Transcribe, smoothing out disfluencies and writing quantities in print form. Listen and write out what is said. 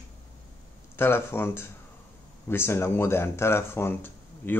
Telefont, viszonylag modern telefont, jó.